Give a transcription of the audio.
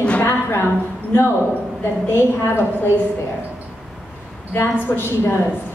Background know that they have a place there. That's what she does.